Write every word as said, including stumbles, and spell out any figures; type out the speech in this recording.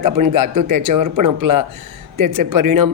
आपण गातो त्याच्यावर पण आपला त्याचे परिणाम.